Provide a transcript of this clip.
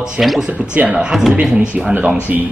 钱不是不见了，它只是变成你喜欢的东西。